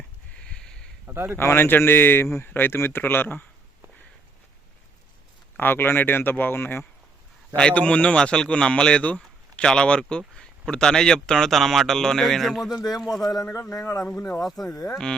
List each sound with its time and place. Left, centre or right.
0.4 s a sound: centre
1.0 s speech: right
1.4 s speech: left
5.5 s speech: left
7.5 s speech: left; by 12.7 s centre
12.7 s speech: left
13.0 s speech: centre
13.2 s speech: left
13.5 s speech: left
14.4 s speech: centre